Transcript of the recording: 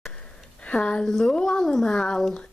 Hallo allemaal.